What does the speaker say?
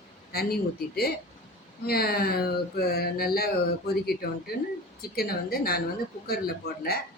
தண்ணி ஊற்றிட்டு நல்லா கொதிக்கட்டோன்ட்டுன்னு சிக்கனை வந்து நான் வந்து குக்கரில் போடல.